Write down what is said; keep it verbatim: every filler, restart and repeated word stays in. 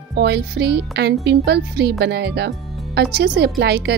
Oil free and pimple free बनाएगा। अच्छे से अप्लाई करें।